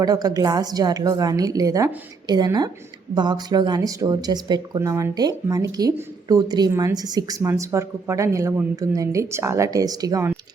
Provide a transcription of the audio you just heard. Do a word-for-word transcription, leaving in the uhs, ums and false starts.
కూడా ఒక గ్లాస్ జార్లో కానీ లేదా ఏదైనా బాక్స్లో కానీ స్టోర్ చేసి పెట్టుకున్నామంటే మనకి two three months six months వరకు కూడా నిల్వ ఉంటుందండి. చాలా టేస్టీగా ఉంటుంది.